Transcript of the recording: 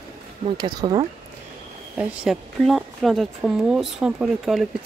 Moins 80. Bref, il y a plein, plein d'autres promos. Soins pour le corps, le petit.